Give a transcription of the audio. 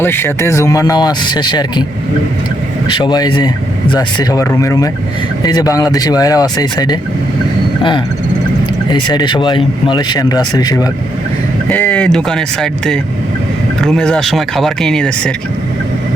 মালয়েশিয়াতে জুম্মার নামাজ শেষে আর কি সবাই যে যাচ্ছে সবার রুমে রুমে। এই যে বাংলাদেশি ভাইরাও আছে এই সাইডে, হ্যাঁ এই সাইডে সবাই মালয়েশিয়ানরা আছে বেশিরভাগ। এই দোকানের সাইডতে রুমে যাওয়ার সময় খাবার কিনে নিয়ে যাচ্ছে আর কি।